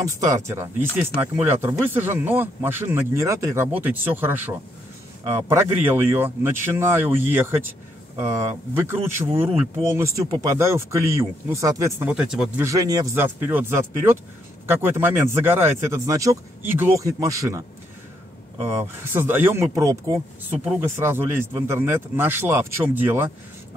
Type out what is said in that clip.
Стартера. Естественно, аккумулятор высажен, но машина на генераторе работает, все хорошо. Прогрел ее, начинаю ехать, выкручиваю руль полностью, попадаю в колею. Ну, соответственно, вот эти вот движения взад-вперед, взад-вперед. В какой-то момент загорается этот значок и глохнет машина. Создаем мы пробку. Супруга сразу лезет в интернет, нашла, в чем дело.